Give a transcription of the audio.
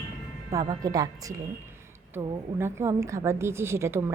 বাবাকে ডাকছিলেন, তো ওনাকেও আমি খাবার দিয়েছি, সেটা তোমরা।